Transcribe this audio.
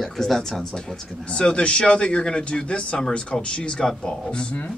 Yeah, because that sounds like what's going to happen. So the show that you're going to do this summer is called She's Got Balls.